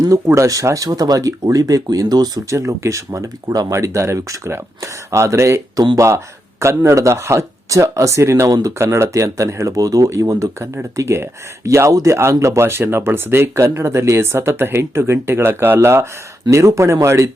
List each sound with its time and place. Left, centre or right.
0.3 s speech: right
0.9 s speech: right
2.5 s speech: right
5.7 s speech: right
6.0 s speech: right
9.7 s speech: right
10.9 s speech: right